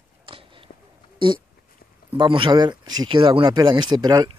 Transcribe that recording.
Y vamos a ver si queda alguna pera en este peral.